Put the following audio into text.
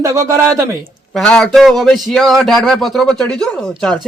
દગો કરાયો તમે. હા, તો હવે શિયાળા ઢાઢ પથરો પર ચડી જો, ચાલશે.